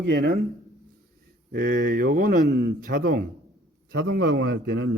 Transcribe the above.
여기에는 요거는 자동 가공할 때는.